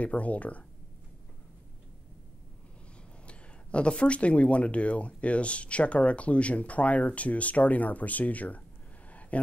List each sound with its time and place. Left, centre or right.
0.0 s speech: left
3.3 s speech: left